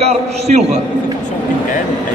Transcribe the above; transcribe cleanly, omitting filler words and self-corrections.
Carlos Silva.